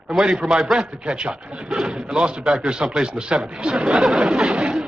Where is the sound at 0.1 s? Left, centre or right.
Centre.